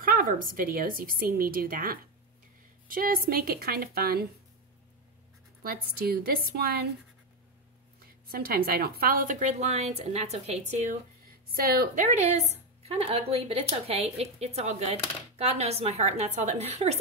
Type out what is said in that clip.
Proverbs videos, you've seen me do that. Just make it kind of fun. Let's do this one. Sometimes I don't follow the grid lines, and that's okay too. So there it is. Kind of ugly, but it's okay. It's all good. God knows my heart, and that's all that matters.